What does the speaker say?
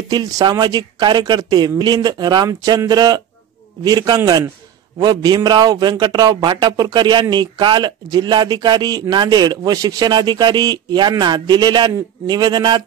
येथील सामाजिक कार्यकर्ते मिलिंद रामचंद्र वीरकंगन व भीमराव व्यंकटराव भाटापूरकर यांनी काल जिल्हाधिकारी नांदेड व शिक्षणाधिकारी यांना दिलेल्या निवेदनात.